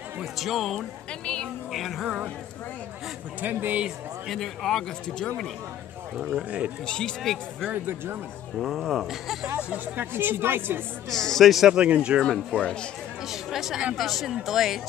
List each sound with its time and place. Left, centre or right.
0.2 s speech: centre
1.2 s a sound: centre
1.7 s speech: centre
3.3 s speech: right
4.3 s speech: centre
6.9 s speech: centre
7.7 s speech: right
8.5 s speech: centre
9.9 s speech: right
11.1 s speech: centre
11.6 s speech: centre
13.3 s speech: centre